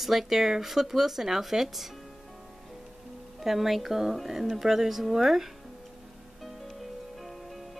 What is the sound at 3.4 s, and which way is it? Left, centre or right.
Speech, centre.